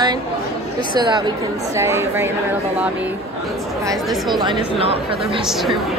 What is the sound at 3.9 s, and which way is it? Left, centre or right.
A woman's voice, centre.